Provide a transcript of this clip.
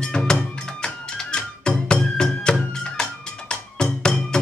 (no speech)